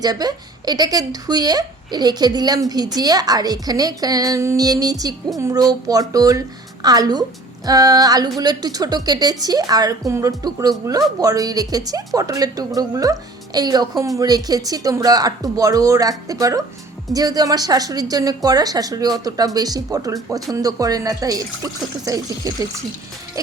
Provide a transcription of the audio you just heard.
যাবে। এটাকে ধুয়ে রেখে দিলাম ভিজিয়ে। আর এখানে নিয়ে নিয়েছি কুমড়ো, পটল, আলু। আলুগুলো একটু ছোট কেটেছি আর কুমড়োর টুকরোগুলো বড়ই রেখেছি। পটলের টুকরোগুলো এই রকম রেখেছি, তোমরা একটু বড়ও রাখতে পারো। যেহেতু আমার শাশুড়ির জন্য করা, শাশুড়ি অতটা বেশি পটল পছন্দ করে না, তাই একটু ছোটো সাইজে কেটেছি।